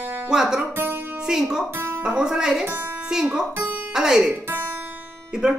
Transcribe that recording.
4, 5, bajamos al aire, 5, al aire. Y